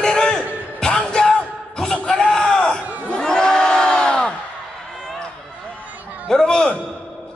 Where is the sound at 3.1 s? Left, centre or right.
Centre.